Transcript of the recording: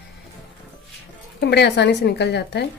बड़े आसानी से निकल जाता है।